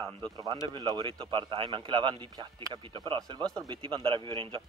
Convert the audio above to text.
Trovandovi un lavoretto part time, anche lavando i piatti, capito? Però se il vostro obiettivo è andare a vivere in Giappone,